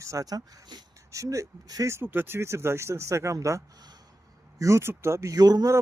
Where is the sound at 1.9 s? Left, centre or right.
Right.